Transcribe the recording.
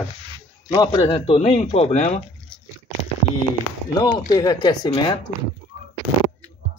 Não apresentou nenhum problema e não teve aquecimento.